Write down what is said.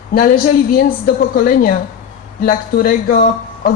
Należeli więc do pokolenia, dla którego